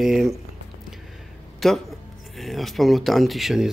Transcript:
טוב, אף פעם לא טענתי שאני.